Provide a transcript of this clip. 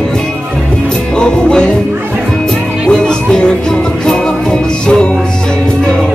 Oh, when will the spirit come a calling for my soul to sing?